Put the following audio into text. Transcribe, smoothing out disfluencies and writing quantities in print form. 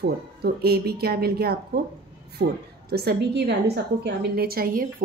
4। तो A B क्या मिल गया आपको? 4। तो सभी की वैल्यूज आपको क्या मिलने चाहिए?